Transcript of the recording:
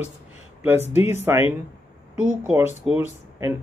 plus D sin 2 cos scores and